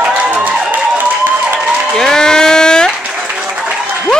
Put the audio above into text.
Yeah.